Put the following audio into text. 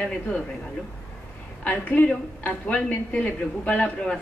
De todo regalo. Al clero actualmente le preocupa la aprobación.